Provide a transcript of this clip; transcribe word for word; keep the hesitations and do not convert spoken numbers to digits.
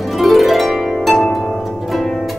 (no speech)